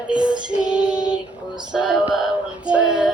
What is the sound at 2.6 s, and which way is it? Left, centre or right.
Child singing, centre.